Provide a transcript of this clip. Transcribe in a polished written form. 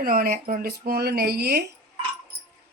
నూనె, 2 స్పూన్లు నెయ్యి.